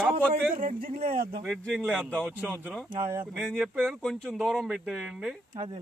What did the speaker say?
కాకపోతే రెడ్ జింగ్లే వేద్దాం. రెడ్ జింగ్లే వేద్దాం వచ్చే సంవత్సరం. వేద్దాం. నేను చెప్పేది కొంచెం దూరం పెట్టేయండి. అదే.